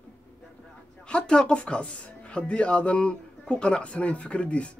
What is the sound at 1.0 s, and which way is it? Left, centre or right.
Speech, centre.